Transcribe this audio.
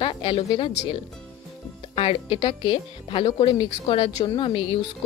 Aloe vera gel. আর এটাকে ভালো করে মিক্স করার জন্য আমি ইউজ